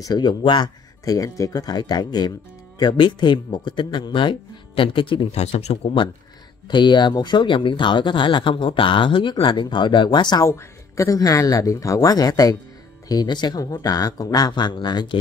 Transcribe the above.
Sử dụng qua thì anh chị có thể trải nghiệm cho biết thêm một cái tính năng mới trên cái chiếc điện thoại Samsung của mình. Thì một số dòng điện thoại có thể là không hỗ trợ. Thứ nhất là điện thoại đời quá sâu, cái thứ hai là điện thoại quá rẻ tiền thì nó sẽ không hỗ trợ. Còn đa phần là anh chị.